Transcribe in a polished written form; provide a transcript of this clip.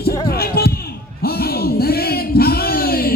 สุดท้ายก็ เข้าเส้นชัย